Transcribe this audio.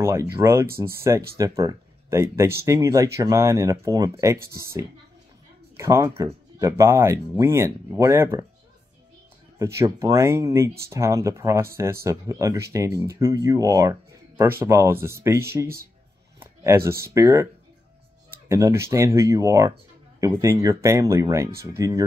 Like drugs and sex differ. They stimulate your mind in a form of ecstasy. Conquer, divide, win, whatever. But your brain needs time to process of understanding who you are, first of all, as a species, as a spirit, and understand who you are within your family ranks, within your